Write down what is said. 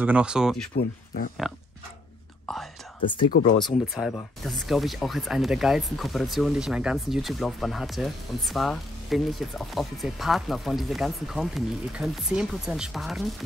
Sogar noch so die Spuren. Ne? Ja. Alter. Das Trikot, Bro, ist unbezahlbar. Das ist, glaube ich, auch jetzt eine der geilsten Kooperationen, die ich in meiner ganzen YouTube-Laufbahn hatte. Und zwar bin ich jetzt auch offiziell Partner von dieser ganzen Company. Ihr könnt 10% sparen.